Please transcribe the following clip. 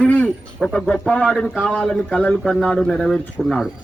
ఒక గొప్పవాడిని కావాలని కలలు కన్నాడు, నెరవేర్చుకున్నాడు.